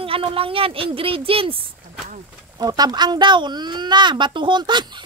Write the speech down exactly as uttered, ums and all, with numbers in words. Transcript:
Ano lang yan, ingredients. Tabang. O, tabang daw. Na, batuhon ta.